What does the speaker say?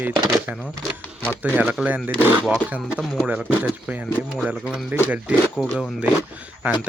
అయితే చేశాను. మొత్తం ఎలకలే అండి. దీని బాక్స్ అంతా 3 ఎలకలు చచ్చిపోయాయండి. 3 ఎలకలు ఉండి గడ్డి ఎక్కువగా ఉంది. అంత.